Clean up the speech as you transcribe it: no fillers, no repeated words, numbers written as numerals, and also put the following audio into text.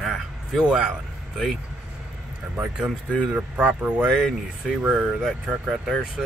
Fuel island, see? Everybody comes through the proper way, and you see where that truck right there